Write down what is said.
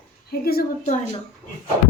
Hei ke sw tu na.